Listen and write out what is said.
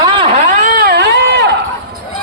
ఆహా!